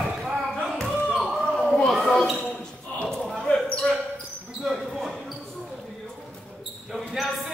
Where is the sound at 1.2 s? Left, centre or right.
Centre.